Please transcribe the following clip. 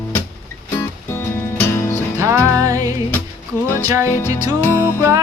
สุดท้ายหัวใจที่ทุกข์ร้